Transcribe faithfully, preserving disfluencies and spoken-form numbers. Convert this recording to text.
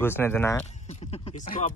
घुसने देना है। इसको अब।